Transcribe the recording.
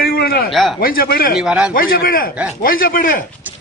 Wine shop போயிடு. நீ வராத. ஒயின் ஷாப் போயிடு. ஒயின் ஷாப் போயிடு.